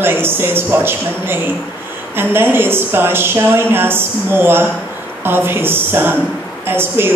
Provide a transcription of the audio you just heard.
Says Watchman Nee, and that is by showing us more of his Son as we